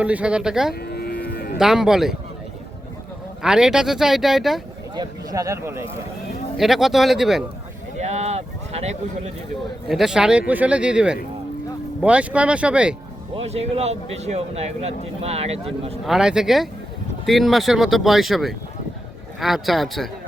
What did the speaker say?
40,000 টাকা দাম বলে। আর এটা চাচা, এটা এটা 20,000 বলে এটা। এটা কত হলে দিবেন? এটা 21.5 হলে দিয়ে দেবো। এটা 21.5 হলে দিয়ে দিবেন। বয়স কয় মাস হবে? বয়স এগুলো বেশি হবে না, এগুলো 3 মাস, 3.5 মাস। 2.5 থেকে 3 মাসের মতো বয়স হবে। আচ্ছা আচ্ছা।